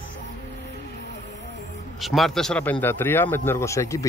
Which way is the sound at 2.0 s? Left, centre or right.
Centre.